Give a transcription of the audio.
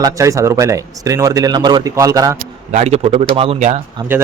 लाख 40,000 रुपयाला आहे. स्क्रीनवर दिलेल्या नंबरवरती कॉल करा, गाडीचे फोटो बिटो मागून घ्या. आमच्या.